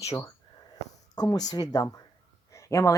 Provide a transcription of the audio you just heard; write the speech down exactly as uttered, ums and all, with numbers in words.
Нічого. Комусь віддам. Я.